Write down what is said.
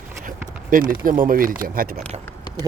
Ben de size mama vereceğim. Hadi bakalım.